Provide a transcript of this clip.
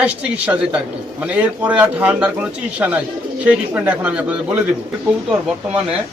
চিকিৎসা যেটা আর কি, মানে এরপরে আর ঠান্ডার কোনো চিকিৎসা নাই, সেই ট্রিটমেন্ট এখন আমি আপনাদের বলে দেবো। কবুতর বর্তমানে।